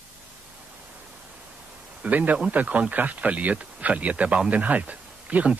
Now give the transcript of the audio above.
Wenn der Untergrund Kraft verliert, verliert der Baum den Halt. Ihren